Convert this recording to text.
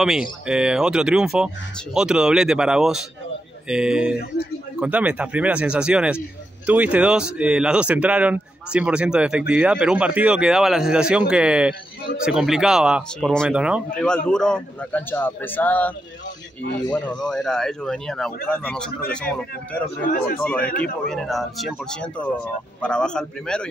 Tommy, otro triunfo, otro doblete para vos. Contame estas primeras sensaciones. Tuviste dos, las dos entraron, 100% de efectividad, pero un partido que daba la sensación que se complicaba por momentos, ¿no? Un rival duro, una cancha pesada y bueno, no era, ellos venían a buscarnos, nosotros que somos los punteros, creo que como todos los equipos vienen al 100% para bajar primero.